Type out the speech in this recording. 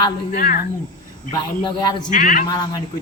হয়ে যায় মামু, বাইরের লগে আর জীবনে মারামারি।